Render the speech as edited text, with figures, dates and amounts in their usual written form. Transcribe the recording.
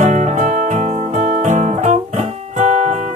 (no speech)